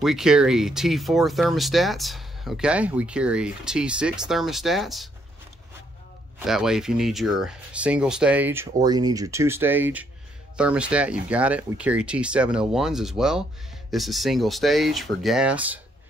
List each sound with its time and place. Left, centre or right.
0.0 s speech: centre
6.4 s speech: centre